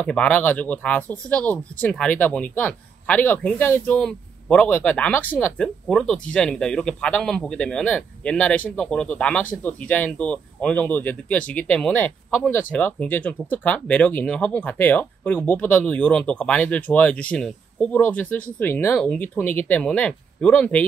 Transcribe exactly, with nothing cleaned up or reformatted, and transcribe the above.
이렇게 말아가지고 다 수작업으로 붙인 다리다 보니까 다리가 굉장히 좀 뭐라고 할까요? 나막신 같은 그런 또 디자인입니다. 이렇게 바닥만 보게 되면은 옛날에 신던 그런 또 나막신 또 디자인도 어느 정도 이제 느껴지기 때문에 화분 자체가 굉장히 좀 독특한 매력이 있는 화분 같아요. 그리고 무엇보다도 이런 또 많이들 좋아해 주시는 호불호 없이 쓰실 수 있는 옹기톤이기 때문에 이런 베이스.